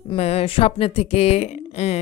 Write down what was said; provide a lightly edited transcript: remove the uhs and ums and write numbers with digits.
স্বপ্ন থেকে।